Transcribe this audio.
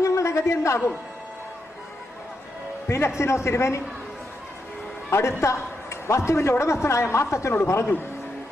ഞങ്ങളുടെ ഗതി എന്താകും? പീലക്സിനോസ് തിരുമേനി അടുത്ത വസ്തുവിന്റെ ഉടമസ്ഥനായ മാത്തച്ഛനോട് പറഞ്ഞു.